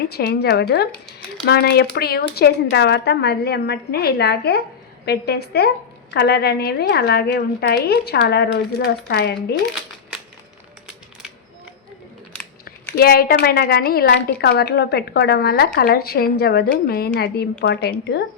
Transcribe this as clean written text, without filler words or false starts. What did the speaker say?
Change అవ్వదు. మనం ఎప్పుడు యూజ్ చేసిన తర్వాత మళ్ళీ ఎమ్మటనే ఇలాగే పెట్టేస్తే కలర్ అనేవి అలాగే ఉంటాయి, చాలా రోజులు వస్తాయండి. ఏ ఐటమ్ అయినా కానీ ఇలాంటి కవర్లో పెట్టుకోవడం వల్ల కలర్ చేంజ్ అవ్వదు, మెయిన్ అది ఇంపార్టెంట్.